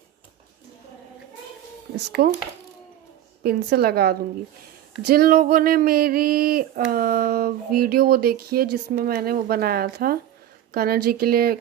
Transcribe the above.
इसको पिन से लगा दूंगी। जिन लोगों ने मेरी वीडियो वो देखी है जिसमें मैंने वो बनाया था कान्हा जी के लिए।